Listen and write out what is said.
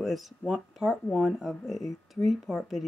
Is part one of a three-part video.